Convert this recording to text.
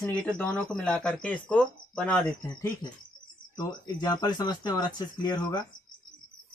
Negative दोनों को मिला करके इसको बना देते हैं, ठीक है। तो एग्जाम्पल समझते हैं और अच्छे से क्लियर होगा।